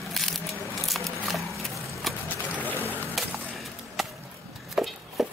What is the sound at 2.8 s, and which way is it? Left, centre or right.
Music, left.